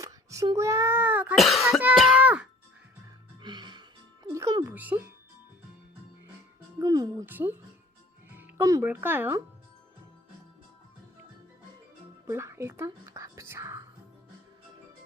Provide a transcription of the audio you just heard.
친구야, 같이 가자. 이건 뭐지? 이건 뭐지? 이건 뭘까요? 몰라, 일단 가보자.